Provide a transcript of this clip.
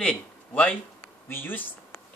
Why we use.